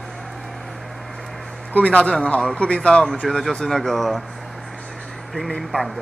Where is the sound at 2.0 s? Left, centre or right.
Left.